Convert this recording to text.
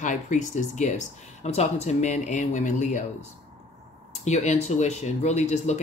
High Priestess gifts. I'm talking to men and women, Leos. Your intuition, really just looking.